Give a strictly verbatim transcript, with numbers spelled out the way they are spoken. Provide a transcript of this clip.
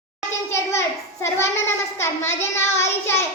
चेडवड. सर्वांना नमस्कार. माझे नाव आयुष आहे.